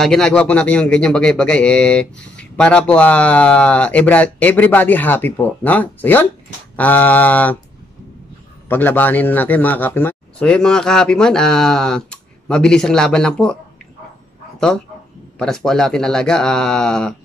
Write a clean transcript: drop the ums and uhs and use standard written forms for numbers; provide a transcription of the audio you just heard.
Ginagawa po natin yung ganyang bagay-bagay eh para po everybody happy po, no? So yun. Paglabanin na natin, mga kahappy man. So yun, mga kahappy man, mabilis ang laban lang po. Ito, para po natin alaga.